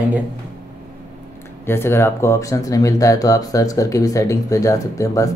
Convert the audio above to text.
जैसे अगर आपको ऑप्शंस नहीं मिलता है तो आप सर्च करके भी सेटिंग्स पे जा सकते हैं। बस।